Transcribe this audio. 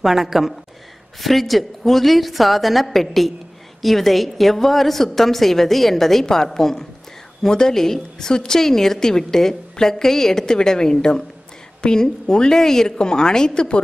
வணக்கம். ஃப்ரிட்ஜ் குளிர் சாதன பெட்டி, இதை எவ்வாறு சுத்தம் செய்வது என்பதை பார்ப்போம். முதலில் சுவிட்சை நிறுத்திவிட்டு பிளக்கை எடுத்துவிட வேண்டும். பின் உள்ளே இருக்கும் அனைத்து